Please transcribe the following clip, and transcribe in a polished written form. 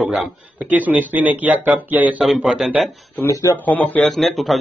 Programme. तो किस ministry ने किया, कब किया, ये सब इंपॉर्टेंट है। तो ministry of home affairs ने।